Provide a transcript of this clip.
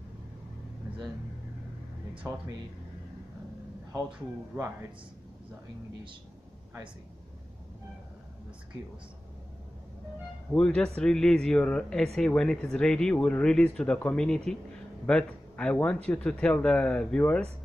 And then he taught me how to write the English essay, the skills. We'll just release your essay when it is ready. We'll release to the community, but I want you to tell the viewers.